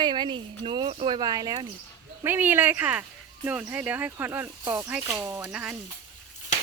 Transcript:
ไหมนี่หนูโวยวายแล้วนี่ ไม่มีเลยค่ะนู่นให้เดี๋ยวให้คอนอ้วนปอกให้ก่อนนะคะนี่